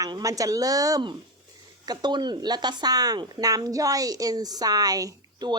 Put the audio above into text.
มันจะเริ่ม กระตุ้นและก็สร้างน้ำย่อยเอนไซม์ตัว